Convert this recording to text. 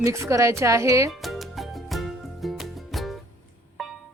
Mix करायचे आहे.